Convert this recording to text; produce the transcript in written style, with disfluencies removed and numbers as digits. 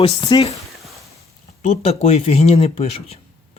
Ось цих тут такої фігні не пишуть.